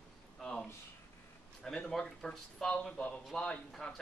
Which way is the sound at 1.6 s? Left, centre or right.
Centre.